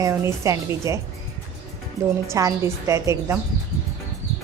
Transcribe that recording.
Mayonnaise sandwich आहे. दोन्ही छान दिसत आहेत एकदम.